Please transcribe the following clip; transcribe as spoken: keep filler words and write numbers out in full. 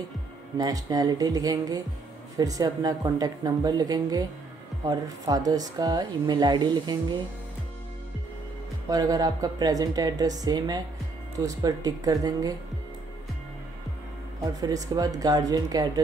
Nationality लिखेंगे, फिर से अपना कॉन्टैक्ट नंबर लिखेंगे और फादर्स का ईमेल आईडी लिखेंगे। और अगर आपका present address same है तो उस पर टिक कर देंगे। और फिर इसके बाद गार्जियन का एड्रेस।